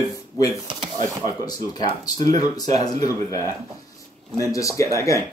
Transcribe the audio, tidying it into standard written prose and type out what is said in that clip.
I've got this little cap, just a little, so it has a little bit of air, and then just get that going.